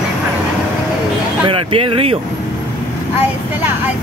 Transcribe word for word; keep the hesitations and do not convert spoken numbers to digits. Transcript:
Pero al pie del río. A este lado, a